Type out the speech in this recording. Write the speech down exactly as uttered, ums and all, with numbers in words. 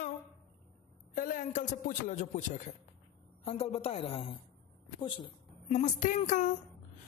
पहले अंकल से पूछ लो जो पूछे है, अंकल बता रहे हैं, पूछ लो। नमस्ते अंकल।